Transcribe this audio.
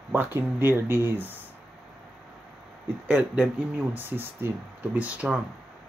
Back in their days, it helped them immune system to be strong.